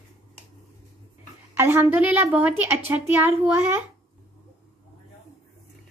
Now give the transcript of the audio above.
अल्हम्दुलिल्लाह बहुत ही अच्छा तैयार हुआ है।